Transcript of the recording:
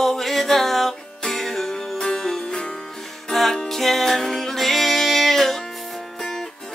Without you, I can't live.